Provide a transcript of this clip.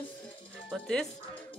But this